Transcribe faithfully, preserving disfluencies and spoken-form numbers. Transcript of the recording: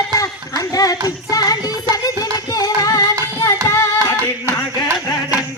அந்த பிச்சாண்டி சந்நிதி விட்டு வாணியாத்தா. அடி நாகதடங்க.